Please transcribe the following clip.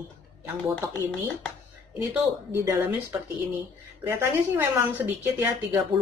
Yang botok ini tuh di dalamnya seperti ini. Kelihatannya sih memang sedikit ya, 30